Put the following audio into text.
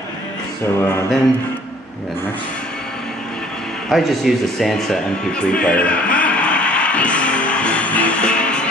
So then, yeah, next, I just use the Sansa MP3 player.